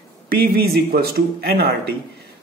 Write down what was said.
PV is equals to nRT.